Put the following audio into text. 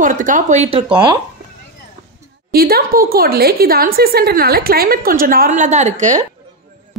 போகிறதுக்காக போயிட்டு இருக்கோம். இதுதான் பூக்கோடு லேக். இது அன்சீசன்றனால கிளைமேட் கொஞ்சம் நார்மலாக தான் இருக்கு.